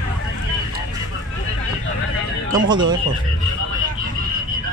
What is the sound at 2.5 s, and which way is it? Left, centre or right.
Speech, centre.